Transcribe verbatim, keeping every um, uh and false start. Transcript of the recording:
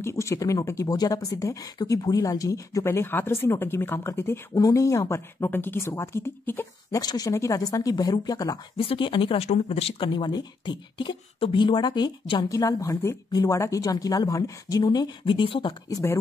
उस क्षेत्र में नौटंकी बहुत ज्यादा प्रसिद्ध है, क्योंकि भूरीलाल जी जो पहले हाथरसी नौटंकी में काम करते थे उन्होंने ही यहाँ पर नौटंकी की शुरुआत की थी। ठीक है, नेक्स्ट क्वेश्चन है कि राजस्थान की बहरूपिया कला विश्व के अनेक राष्ट्रों में प्रदर्शित करने वाले थे। ठीक है, तो भीलवाड़ा के जानकीलाल भांड थे, भीलवाड़ा के जानकीलाल भांड, जिन्होंने विदेशों तक इस बहरू।